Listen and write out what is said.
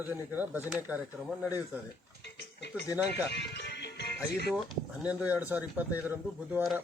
ಸಾರ್ವಜನಿಕರ ಭಜನೆ ಕಾರ್ಯಕ್ರಮ ನಡೆಯುತ್ತದೆ. ಮತ್ತು ದಿನಾಂಕ 5/11/2025ರಂದು ಬುಧವಾರ.